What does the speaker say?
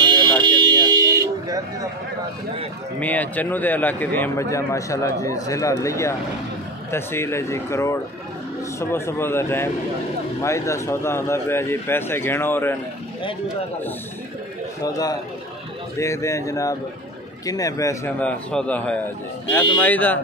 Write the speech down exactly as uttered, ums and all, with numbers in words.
इलाके दियां, मियां चन्नू दे इलाके दियां मज्झां माशाअल्लाह जी। ज़िला लिया, तहसील है जी करोड़। सुबह सुबह का टाइम, माई का सौदा होंदा पिया जी, पैसे गिन हो रहे ने। सौदा देखते हैं जनाब किन्ने पैसों का सौदा होया जी इस माई का।